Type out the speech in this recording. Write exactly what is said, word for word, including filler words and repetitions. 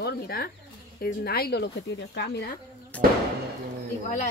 Mira, es nylon lo que tiene acá, mira. Ah, no tiene... Igual a